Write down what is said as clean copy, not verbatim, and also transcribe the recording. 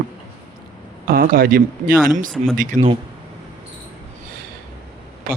ആ കാര്യം ഞാനും സമ്മതിക്കുന്നു.